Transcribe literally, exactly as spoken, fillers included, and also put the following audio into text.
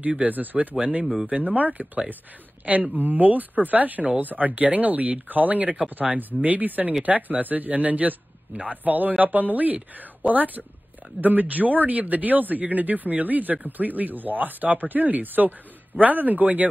Do business with when they move in the marketplace. And most professionals are getting a lead, calling it a couple times, maybe sending a text message, and then just not following up on the lead. Well, that's the majority of the deals that you're gonna do from your leads are completely lost opportunities. So rather than going out